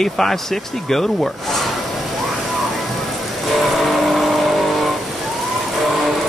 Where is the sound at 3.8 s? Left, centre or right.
Centre.